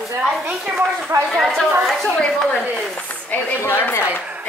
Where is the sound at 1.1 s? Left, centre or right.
Right.